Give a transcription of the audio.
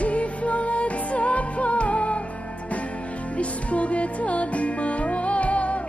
עדיף לא לצפות, לספוג את הדמעות.